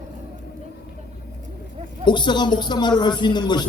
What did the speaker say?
목사가 목사 말을 할 수 있는 것이.